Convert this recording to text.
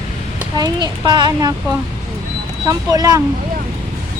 Pahingi pa anak ko. 10 lang.